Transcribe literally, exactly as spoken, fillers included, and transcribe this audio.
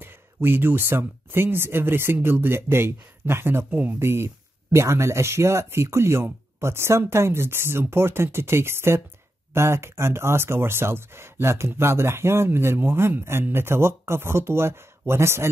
We do some things every single day. نحن نقوم بعمل أشياء في كل يوم. But sometimes it is important to take step back and ask ourselves. لكن بعض الأحيان من المهم أن نتوقف خطوة ونسأل.